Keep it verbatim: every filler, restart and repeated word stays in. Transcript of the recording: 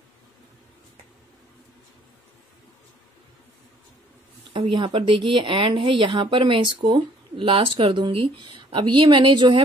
अब यहाँ पर देखिए ये एंड है, यहाँ पर मैं इसको लास्ट कर दूंगी। अब ये मैंने जो है।